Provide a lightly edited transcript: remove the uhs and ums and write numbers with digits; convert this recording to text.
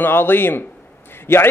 عظيم.